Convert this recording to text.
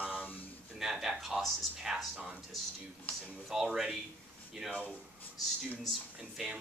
then that cost is passed on to students. And with already, students and families.